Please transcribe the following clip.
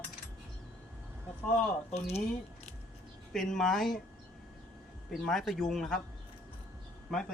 แล้วก็ตัวนี้ เป็นไม้พยุงนะครับ ไม้